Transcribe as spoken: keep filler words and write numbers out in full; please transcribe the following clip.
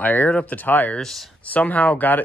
I aired up the tires, somehow got it.